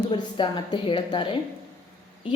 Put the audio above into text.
ಮುಂದುವರಿಸ್ತಾ ಮತ್ತೆ ಹೇಳುತ್ತಾರೆ.